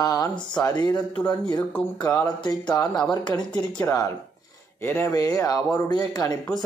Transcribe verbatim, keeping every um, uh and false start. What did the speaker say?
நான் சரீரத்துடன் இருக்கும் காலத்தை தான் அவர் கணித்திருக்கிறார். எனவே அவருடைய கணிப்பு.